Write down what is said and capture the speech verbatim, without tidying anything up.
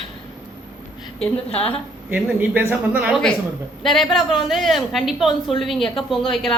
என்னடா? என்ன, நீ பேசாம இருந்தா நானும் Okay. பேசாம இருப்பேன். நிறைய பேர் அப்புறம் வந்து கண்டிப்பா வந்து சொல்லுவீங்க, அக்கா பொங்க வைக்கலாம்.